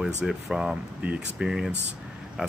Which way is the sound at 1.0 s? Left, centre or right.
Centre.